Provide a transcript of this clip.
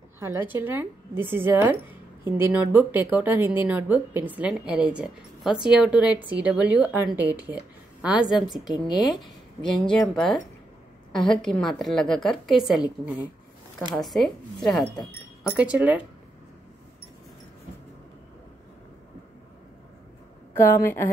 Hello children, this is your Hindi notebook. Take out our Hindi notebook, pencil and eraser. First you have to write CW and date here. आज हम सीखेंगे व्यंजन पर अह की मात्रा लगाकर कैसे लिखना है, कहाँ से रह तक। ओके चिल्ड्रन, का में अह।